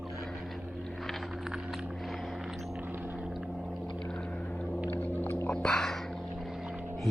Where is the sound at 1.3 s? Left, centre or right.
Centre.